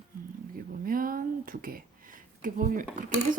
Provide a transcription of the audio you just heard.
여기 보면 두 개. 이렇게 보면 그렇게 해서.